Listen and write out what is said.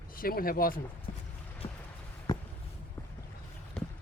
시험을 해보았습니다.